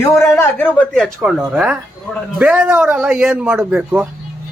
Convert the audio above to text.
ಇವರೆಲ್ಲ ಅಗರಬತ್ತಿ ಹಚ್ಕೊಂಡವ್ರೆ, ಬೇರೆಯವರೆಲ್ಲ ಏನು ಮಾಡಬೇಕು?